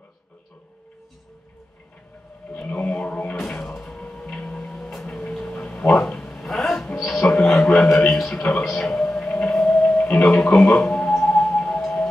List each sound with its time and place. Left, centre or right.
2.5 s music: centre
5.2 s a sound: centre
8.6 s music: centre